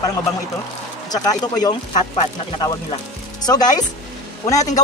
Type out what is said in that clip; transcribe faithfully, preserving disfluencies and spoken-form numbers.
Parang mabango ito. At saka ito po yung hot pot na tinatawag nila. So guys, una natin gawin.